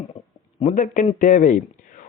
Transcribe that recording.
முதற்கண் தேவை.